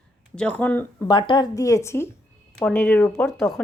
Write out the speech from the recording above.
যখন বাটার দিয়েছি পনিরের উপর তখন।